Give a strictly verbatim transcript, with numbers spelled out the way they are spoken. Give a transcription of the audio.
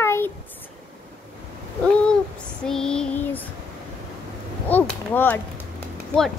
Oopsies. Oh God, what?